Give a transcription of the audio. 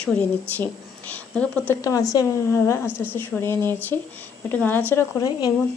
সরিয়ে নিচ্ছি। দেখো প্রত্যেকটা মাছই আমি এভাবে আস্তে আস্তে সরিয়ে নিয়েছি। একটু নাড়াচাড়া করে এর মধ্যে।